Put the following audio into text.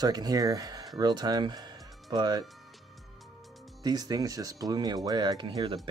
So I can hear real time, but these things just blew me away. I can hear the